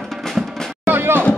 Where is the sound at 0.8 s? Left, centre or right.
Right.